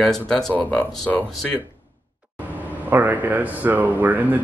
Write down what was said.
Guys what that's all about. So see you. Alright guys, so we're in the